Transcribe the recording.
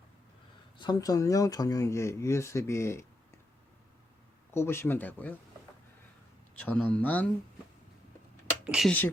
3.0 전용 이제 USB에 꼽으시면 되고요. 전원만 켜시고.